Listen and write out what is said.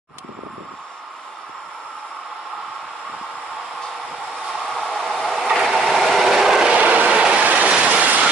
(no speech)